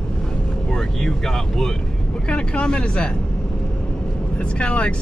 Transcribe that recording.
Or you got wood. What kind of comment is that? It's kind of like